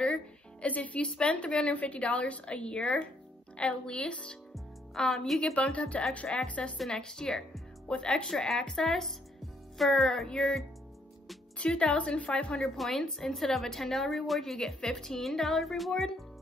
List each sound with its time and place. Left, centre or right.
0.0 s music: left
0.7 s speech: left
1.1 s a woman's voice: left
4.9 s a woman's voice: centre
5.4 s a woman's voice: left
6.9 s a woman's voice: left
7.9 s a woman's voice: left
8.8 s a woman's voice: centre
10.2 s a woman's voice: left
11.5 s a woman's voice: left
12.7 s a woman's voice: centre